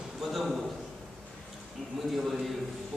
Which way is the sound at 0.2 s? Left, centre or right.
Centre.